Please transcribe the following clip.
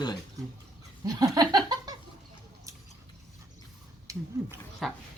เลย แซ่บ